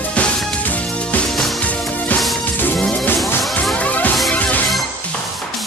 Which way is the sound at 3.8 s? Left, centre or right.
Centre.